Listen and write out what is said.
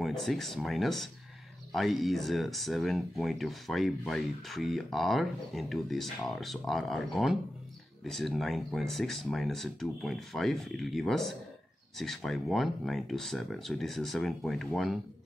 0.6 minus I is 7.5 by 3R into this R. So R R gone. This is 9.6 minus 2.5. It will give us 651,927. So this is 7.1.